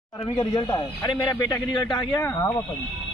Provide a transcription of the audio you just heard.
12वीं का रिजल्ट आया। अरे मेरा बेटा का रिजल्ट आ गया। हाँ पापा जी।